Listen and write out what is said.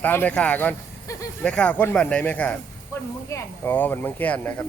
ตามแม่ค้าก่อน แม่ค้าคนบ้านไหนแม่ค้า คนเมืองแก่น อ๋อบ้านเมืองแค้นนะครับ